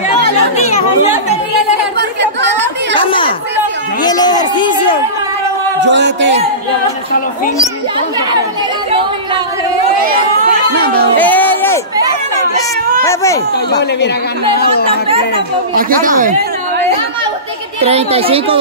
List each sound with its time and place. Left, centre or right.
2.9 s a sound: centre
5.8 s a man's voice: right
10.8 s speech: right
11.1 s a sound: centre
13.0 s speech: centre
15.7 s speech: right
17.8 s speech: right